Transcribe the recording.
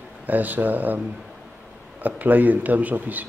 As a player in terms of his